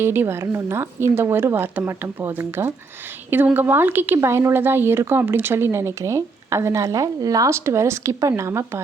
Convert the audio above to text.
தேடி வரணும்னா இந்த ஒரு வார்த்தை மட்டும் போதுங்க. இது உங்கள் வாழ்க்கைக்கு பயனுள்ளதாக இருக்கும் அப்படின்னு சொல்லி நினைக்கிறேன். அதனால் லாஸ்ட் வரை ஸ்கிப் பண்ணாமல்.